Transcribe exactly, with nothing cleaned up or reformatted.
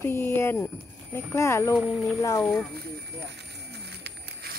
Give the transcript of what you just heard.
เรียนไม่กล้าลงนี่เรา